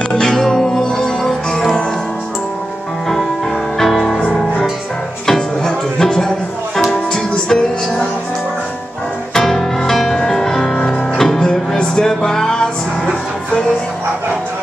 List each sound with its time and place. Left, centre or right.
0.1 s music: centre
3.4 s music: centre
4.2 s music: left
5.2 s music: centre
7.5 s music: left
9.3 s music: centre